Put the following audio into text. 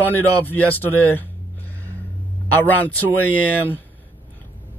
Turned it off yesterday around 2 a.m.